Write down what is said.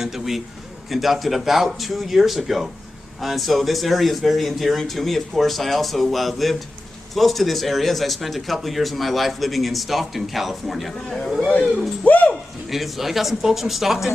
That we conducted about 2 years ago. And so this area is very endearing to me. Of course, I also lived close to this area as I spent a couple of years of my life living in Stockton, California. Woo! And I got some folks from Stockton.